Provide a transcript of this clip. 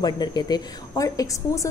Wonder कहते हैं। और एक्सपोज।